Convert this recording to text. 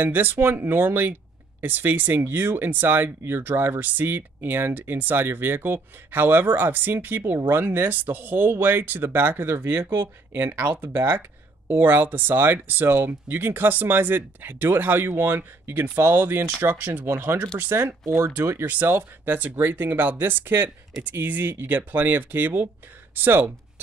And this one normally is facing you inside your driver's seat and inside your vehicle. However, I've seen people run this the whole way to the back of their vehicle and out the back or out the side. So you can customize it, do it how you want. You can follow the instructions 100% or do it yourself. That's a great thing about this kit. It's easy. You get plenty of cable. So